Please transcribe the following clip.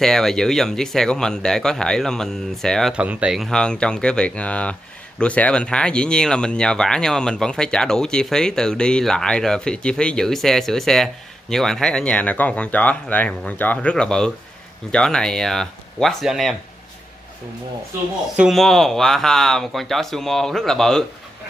Xe và giữ dùm chiếc xe của mình để có thể là mình sẽ thuận tiện hơn trong cái việc đua xe ở bên Thái. Dĩ nhiên là mình nhờ vả nhưng mà mình vẫn phải trả đủ chi phí từ đi lại rồi chi phí giữ xe, sửa xe. Như các bạn thấy ở nhà này có một con chó, đây một con chó rất là bự. Con chó này, what's your name? Sumo. Sumo. Wow, một con chó sumo rất là bự.